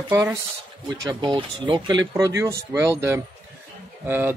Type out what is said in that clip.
Peppers, which are both locally produced. Well, the